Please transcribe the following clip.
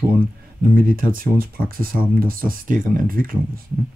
Schon eine Meditationspraxis haben, dass das deren Entwicklung ist. Ne?